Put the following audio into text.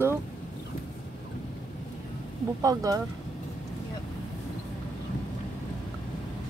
Berpagar. Yep.